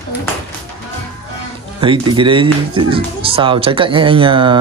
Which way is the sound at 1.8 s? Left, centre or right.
Centre.